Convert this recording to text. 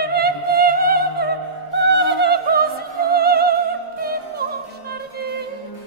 Par de beaux yeux qui m'ont charmé.